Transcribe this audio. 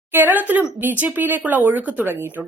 കേരളത്തിലും ബിജെപിയിലേക്കുള്ള ഒഴുക്ക് തുടങ്ങിയിട്ടുണ്ട്.